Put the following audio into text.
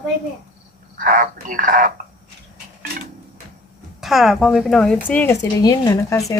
ครับ สวัสดีครับ ค่ะ พ่อแม่พี่น้องเอฟซีก็สิได้ยินน่ะนะคะ เสียง